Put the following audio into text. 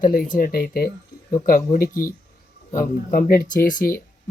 ఇచ్చినట్టయితే ఒక గుడికి కంప్లీట్ చేసి.